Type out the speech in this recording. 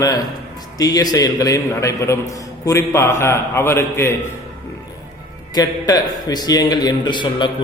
தீய செயல்களையும் நடைபெறும். குறிப்பாக அவருக்கு கெட்ட விஷயங்கள் என்று சொல்லக்கூடிய.